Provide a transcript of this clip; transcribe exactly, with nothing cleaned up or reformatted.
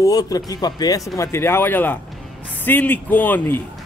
Outro aqui com a peça, com o material, olha lá. Silicone.